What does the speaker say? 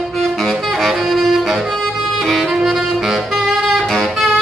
(no speech)